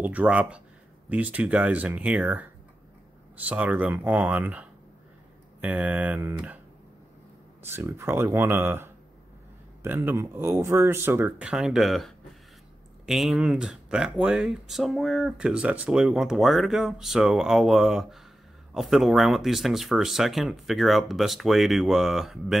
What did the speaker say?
We'll drop these two guys in here, solder them on, and let's see, we probably want to bend them over so they're kind of aimed that way somewhere, because that's the way we want the wire to go. So I'll fiddle around with these things for a second, figure out the best way to bend.